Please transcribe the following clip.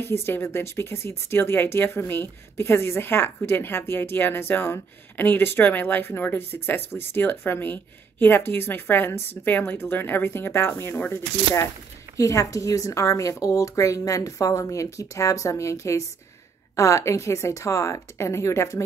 He's David Lynch because he'd steal the idea from me, because he's a hack who didn't have the idea on his own, and he'd destroy my life in order to successfully steal it from me. He'd have to use my friends and family to learn everything about me in order to do that. He'd have to use an army of old graying men to follow me and keep tabs on me in case I talked, and he would have to make